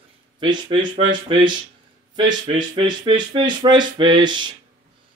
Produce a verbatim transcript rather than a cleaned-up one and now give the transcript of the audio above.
Fish, fish, fresh fish. Fish, fish, fish, fish, fish, fresh fish.